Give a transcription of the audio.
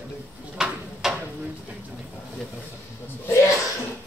Yeah.